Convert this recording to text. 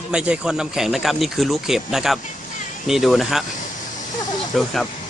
ไม่ใช่ก้อนน้ำแข็งนะครับ นี่คือลูกเห็บนะครับ นี่ดูนะฮะ ดูครับ